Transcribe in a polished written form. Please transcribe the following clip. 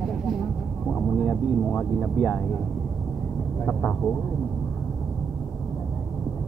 Kung amo ni abi imo nga ginabiyahe, katahom.